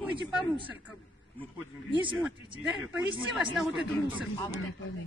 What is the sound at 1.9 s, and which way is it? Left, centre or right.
Speech, centre.